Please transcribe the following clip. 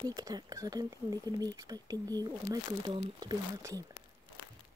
Sneak attack, because I don't think they're going to be expecting you or Megalodon to be on my team.